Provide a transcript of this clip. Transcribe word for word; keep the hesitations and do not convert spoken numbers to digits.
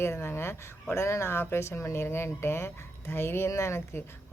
இருந்தாங்க. உடனே நான் ஆப்ரேஷன் பண்ணிடுங்கன்ட்டேன். தைரியம் தான் எனக்கு.